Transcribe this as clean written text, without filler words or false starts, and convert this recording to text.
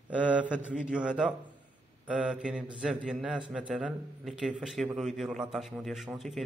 في هذا الفيديو هذا كاينين بزاف ديال الناس مثلا اللي كيفاش كيبغيو يديروا l'attachement ديال ال chantier. كاين.